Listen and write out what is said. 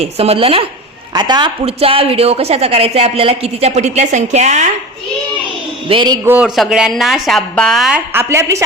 समजलं ना? आता पुढचा व्हिडिओ कशाचा करायचा आहे आपल्याला? कितीच्या पटीतल्या संख्या? व्हेरी गुड, सगळ्यांना शाबास. आपली आपली.